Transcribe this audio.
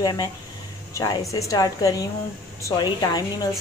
है मैं चाय से स्टार्ट कर रही हूँ, सॉरी टाइम नहीं मिल।